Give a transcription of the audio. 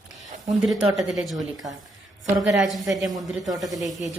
മുന്തിരിത്തോട്ടത്തിലെ ജോലിക്കാർ. സ്വർഗരാജ്യം തന്റെ മുന്തിരിത്തോട്ടത്തിലേക്ക്.